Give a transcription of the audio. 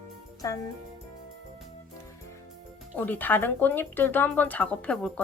짠! 우리 다른 꽃잎들도 한번 작업해 볼